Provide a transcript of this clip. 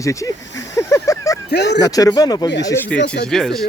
Dzieci? Na czerwono powinien się świecić, wiesz.